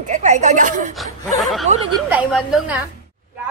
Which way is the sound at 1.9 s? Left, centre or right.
Centre.